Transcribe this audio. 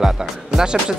Latach. Nasze